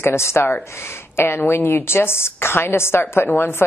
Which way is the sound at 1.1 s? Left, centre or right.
Left.